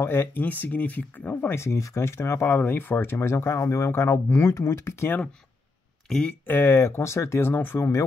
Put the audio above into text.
É insignificante, não vou falar insignificante, que também é uma palavra bem forte, mas é um canal meu, é um canal muito, muito pequeno. E com certeza não foi o meu.